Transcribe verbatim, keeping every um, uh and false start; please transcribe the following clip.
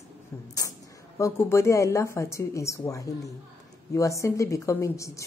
Hmm. Uncle Bode, I laugh at you in Swahili. You are simply becoming jittery.